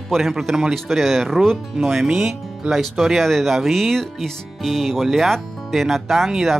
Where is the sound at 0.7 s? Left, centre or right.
Centre.